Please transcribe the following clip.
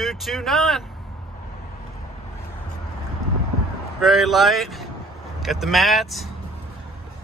229. Very light. Got the mats.